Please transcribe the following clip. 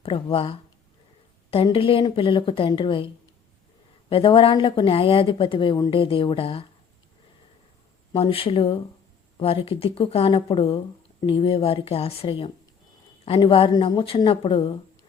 ప్రభువా, తండ్రి లేని పిల్లలకు తండ్రివై, విధవరాండ్లకు న్యాయాధిపతివై ఉండే దేవుడా, మనుషులు వారికి దిక్కు కానప్పుడు నీవే వారికి ఆశ్రయం అని వారు నమ్ముచున్నప్పుడు.